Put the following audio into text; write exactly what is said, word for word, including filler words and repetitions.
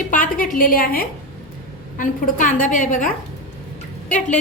पात घेतलेली आहे आणि पुढं कांदा बी आहे बघा घेतले.